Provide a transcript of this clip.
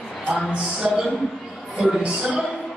And 7:37.